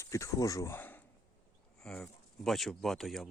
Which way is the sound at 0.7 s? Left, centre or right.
Left.